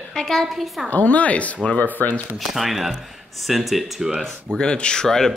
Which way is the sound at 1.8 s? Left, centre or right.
Left.